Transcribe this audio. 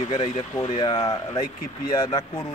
Gereire kũrĩa Laikipia, Nakuru.